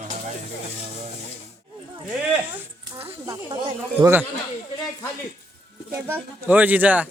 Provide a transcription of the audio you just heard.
हे बघा. हो जिजा.